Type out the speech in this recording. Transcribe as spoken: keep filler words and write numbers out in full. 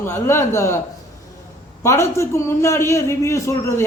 அல்ல, அந்த படத்துக்கு முன்னாடியே ரிவ்யூ சொல்கிறது.